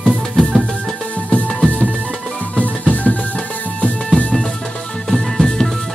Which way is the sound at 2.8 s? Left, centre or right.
Left.